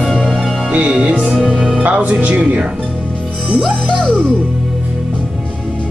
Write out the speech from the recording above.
Is Bowser Jr. Woohoo!